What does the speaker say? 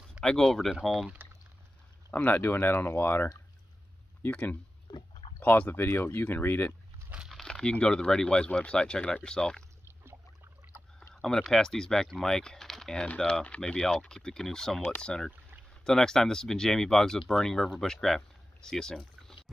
I go over it at home. I'm not doing that on the water. You can pause the video, you can read it. You can go to the ReadyWise website, check it out yourself. I'm going to pass these back to Mike, and maybe I'll keep the canoe somewhat centered. Till next time, this has been Jamie Boggs with Burning River Bushcraft. See you soon.